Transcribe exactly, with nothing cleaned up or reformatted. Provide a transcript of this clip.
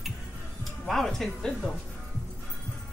Wow, it tastes good though.